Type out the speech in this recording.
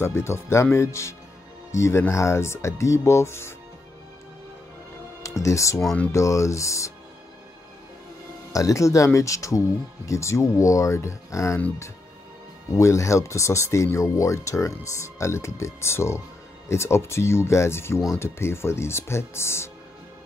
A bit of damage, even has a debuff. This one does a little damage too, gives you ward, and will help to sustain your ward turns a little bit. So it's up to you guys if you want to pay for these pets.